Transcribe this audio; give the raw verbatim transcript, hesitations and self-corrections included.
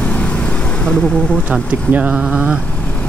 Aduh, cantiknya.